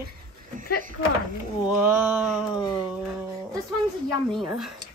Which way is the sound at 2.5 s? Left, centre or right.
Centre.